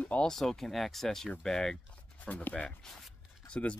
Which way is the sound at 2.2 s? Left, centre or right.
Left.